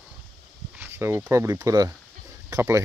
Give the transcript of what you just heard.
So we'll probably put a couple of